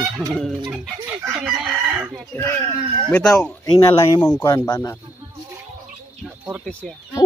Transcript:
Bitaw, ingna lang imong kuan bana. 40 siya.